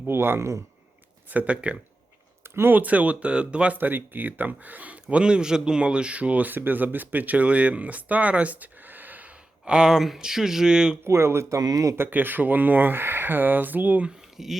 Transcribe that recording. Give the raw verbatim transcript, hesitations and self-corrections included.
Була, ну, це таке. Ну, оце от е, два старики там. Вони вже думали, що себе забезпечили старость. А що ж коїли там, ну, таке, що воно е, зло. І